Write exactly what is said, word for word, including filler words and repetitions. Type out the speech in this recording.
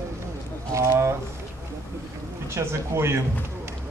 А, під час якої